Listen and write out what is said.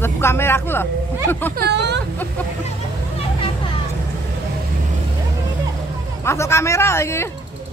Lebu kameraku loh. Masuk kamera lagi.